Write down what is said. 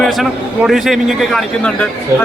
Body shaming ഒക്കെ കാണിക്കുന്നുണ്ട്.